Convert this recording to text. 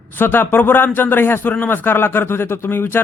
स्वतः प्रभू रामचंद्र ह्या सूर्यनमस्काराला करत होते, तर तुम्ही विचार.